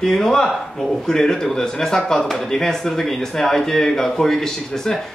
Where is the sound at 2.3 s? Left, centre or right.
Centre.